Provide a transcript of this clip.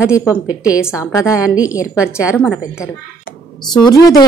దీపం పెట్టే సాంప్రదాయాన్ని ఏర్పరిచారు మన పెద్దలు. సూర్యోదయం.